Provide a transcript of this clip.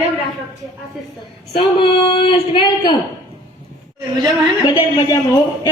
રાઠોડ છે. આશીષ sir. So most welcome. મજામાં હે ને? બધા મજામાં હો.